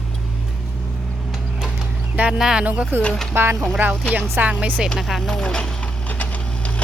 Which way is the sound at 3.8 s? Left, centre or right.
Right.